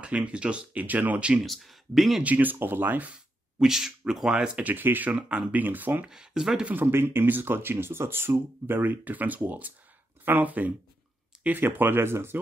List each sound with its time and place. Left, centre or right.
0.0 s speech: right
0.8 s speech: right
1.4 s speech: centre
2.2 s speech: right
3.6 s speech: centre
4.6 s speech: right
6.0 s speech: centre
6.7 s speech: right